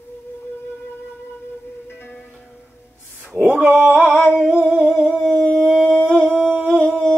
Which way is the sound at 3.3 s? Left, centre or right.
Centre.